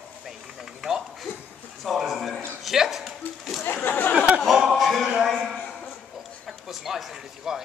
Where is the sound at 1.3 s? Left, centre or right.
Left.